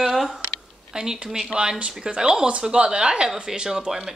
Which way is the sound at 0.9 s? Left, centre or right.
Centre.